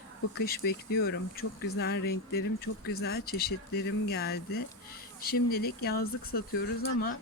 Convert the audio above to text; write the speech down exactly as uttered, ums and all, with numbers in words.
Bu kış bekliyorum. Çok güzel renklerim, çok güzel çeşitlerim geldi. Şimdilik yazlık satıyoruz ama.